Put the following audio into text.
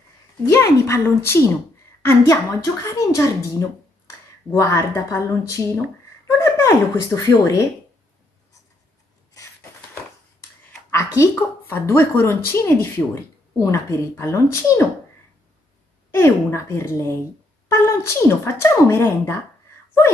Vieni, palloncino, andiamo a giocare in giardino. Guarda, palloncino, non è bello questo fiore? Akiko fa due coroncine di fiori, una per il palloncino e una per lei. Palloncino, facciamo merenda? Vuoi